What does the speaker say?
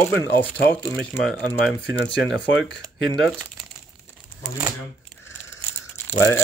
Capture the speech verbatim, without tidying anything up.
Robin auftaucht und mich mal an meinem finanziellen Erfolg hindert. Weil